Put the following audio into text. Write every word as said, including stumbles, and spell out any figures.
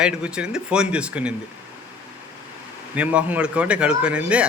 బయట కూర్చునింది, ఫోన్ తీసుకునింది. నేను మొహం కడుక్కుంటే కడుక్కొనింది.